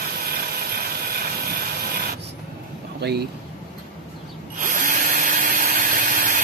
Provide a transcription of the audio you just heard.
Okay.